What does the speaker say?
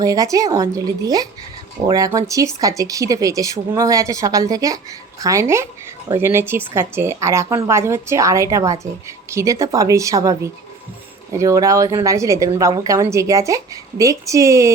হয়ে গেছে অঞ্জলি দিয়ে ওরা এখন চিপস খাচ্ছে, খিদে পেয়েছে, শুকনো হয়ে আছে সকাল থেকে খায়নি, ওই জন্য চিপস খাচ্ছে। আর এখন বাজে হচ্ছে 2:30 বাজে, খিদে তো পাবেই স্বাভাবিক। ওই যে ওরাও ওইখানে দাঁড়িয়েছিল, দেখুন বাবু কেমন জেগে আছে দেখছে।